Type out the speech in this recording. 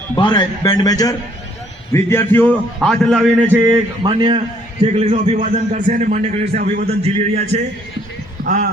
Bharat band major. વિદ્યાર્થીઓ હાથ હલાવીને છે એ માન્ય છે કલેક્ટર અભિવાદન કરશે અને માન્ય કલેક્ટર અભિવાદન ઝીલી રહ્યા છે. આ.